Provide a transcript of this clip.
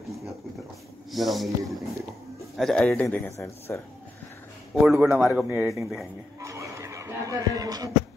इधर आओ, मेरी एडिटिंग देखो। अच्छा एडिटिंग देखें sir, sir old gold हमारे को अपनी एडिटिंग दिखाएंगे। क्या कर रहे हो?